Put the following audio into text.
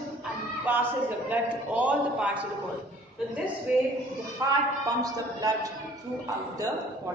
And passes the blood to all the parts of the body. So this way the heart pumps the blood throughout the body.